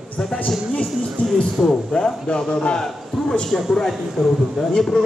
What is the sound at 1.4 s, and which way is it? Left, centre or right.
A man's voice, centre.